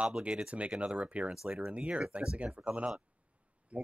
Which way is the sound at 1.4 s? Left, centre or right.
Centre.